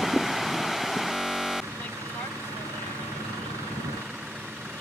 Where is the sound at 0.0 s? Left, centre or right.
Centre.